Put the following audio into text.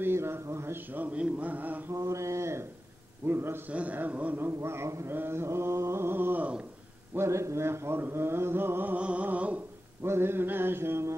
וירחו השמים מהחורב ולרסת אבונו ועפרתו ורקבי חורבתו. ודבנה.